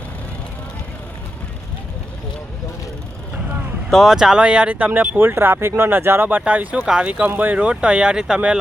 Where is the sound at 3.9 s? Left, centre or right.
Centre.